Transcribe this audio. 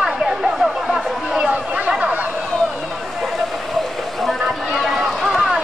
Bertoni, Fabri, Mattia.